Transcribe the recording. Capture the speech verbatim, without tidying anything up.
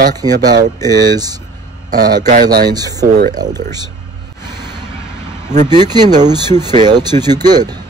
Talking about is uh, guidelines for elders. Rebuking those who fail to do good.